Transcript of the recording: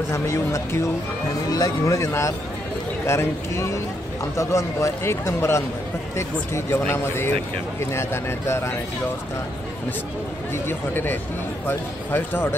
आम्ही येऊ, नक्की येऊ, फॅमिलीला घेऊनच येणार, कारण की आमचा जो अनुभव आहे एक नंबर अनुभव आहे. प्रत्येक गोष्टी जेवणामध्ये, येण्या जाण्याचा, राहण्याची व्यवस्था आणि जी जी हॉटेल आहे ती five star hotel.